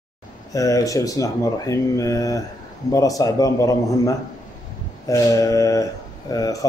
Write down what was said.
بسم الله الرحمن الرحيم. مباراة صعبة، مباراة مهمة.